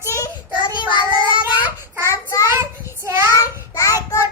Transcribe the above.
যদি ভালো লাগে subscribe, share, like.